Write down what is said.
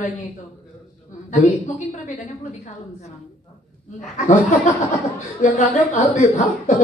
Itu. Tapi mungkin perbedaannya aku lebih kalem sekarang. Yang kaget Ardit, ha?